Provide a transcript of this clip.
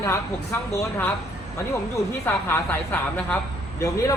นะครับผมช่างโบ๊ทครับตอนนี้ผมอยู่ที่สาขาสาย3นะครับ เดี๋ยววันนี้เรา